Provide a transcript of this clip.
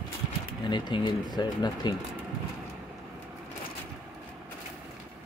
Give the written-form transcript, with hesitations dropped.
Anything inside? Nothing.